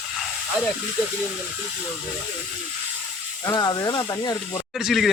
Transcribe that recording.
ஆனா அது நான் தனியா எடுத்து போறேன். அடிச்சு.